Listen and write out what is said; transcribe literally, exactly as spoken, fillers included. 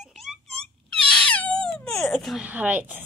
Alright.